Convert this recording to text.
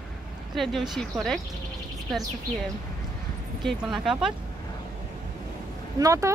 Cred eu și corect. Sper să fie ok până la capăt. Notă?